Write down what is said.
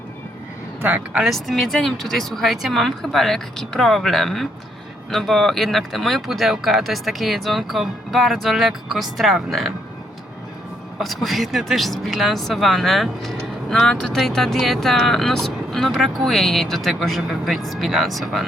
Tak, ale z tym jedzeniem tutaj, słuchajcie, mam chyba lekki problem. No bo jednak te moje pudełka to jest takie jedzonko bardzo lekko strawne. Odpowiednio też zbilansowane. No a tutaj ta dieta, no brakuje jej do tego, żeby być zbilansowana.